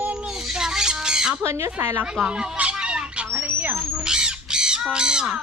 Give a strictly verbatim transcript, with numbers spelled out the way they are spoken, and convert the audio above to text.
เอาเพิ่นอยืดใส่ละกล่อง อันนี้อ่ะ พอนัว